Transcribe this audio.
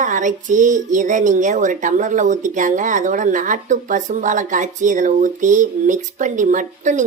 அரைச்சி இதை நீங்கள் ஒரு டம்ளரில் ஊற்றிக்காங்க. அதோட நாட்டு பசும்பாலை காய்ச்சி இதில் ஊற்றி மிக்ஸ் பண்ணி மட்டும் நீங்கள்.